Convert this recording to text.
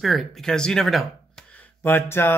Spirit, because you never know. But